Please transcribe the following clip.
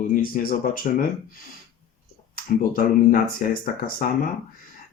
Nic nie zobaczymy, bo ta luminacja jest taka sama.